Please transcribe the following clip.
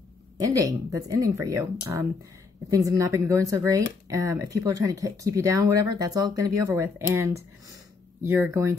ending, that's ending for you. If things have not been going so great, if people are trying to keep you down, whatever, that's all going to be over with. And you're going